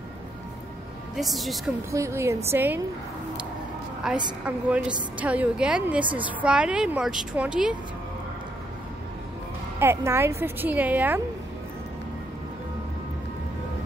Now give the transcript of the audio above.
This is just completely insane. I'm going to tell you again, this is Friday, March 20th at 9:15 a.m.